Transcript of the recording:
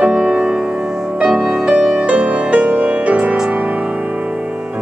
(no speech)